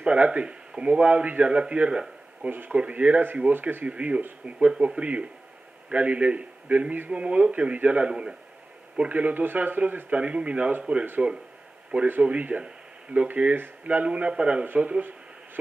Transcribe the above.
Disparate, ¿cómo va a brillar la Tierra, con sus cordilleras y bosques y ríos, un cuerpo frío? Galilei, del mismo modo que brilla la luna, porque los dos astros están iluminados por el sol, por eso brillan. Lo que es la luna para nosotros.